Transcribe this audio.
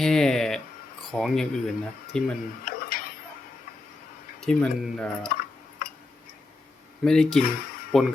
ของอย่างอื่นนะที่มัน ไม่ได้กินปน